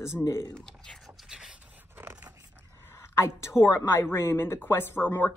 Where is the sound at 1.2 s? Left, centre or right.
Centre.